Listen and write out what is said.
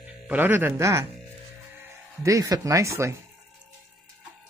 But other than that, they fit nicely.